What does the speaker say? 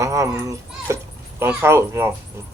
อาหาร ตอนเช้าพี่น้อง